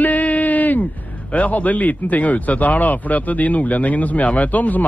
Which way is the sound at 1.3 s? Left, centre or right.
Left.